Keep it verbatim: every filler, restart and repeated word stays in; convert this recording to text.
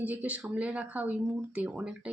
নিজেকে সামলে রাখা ওই মুহূর্তে অনেকটাই।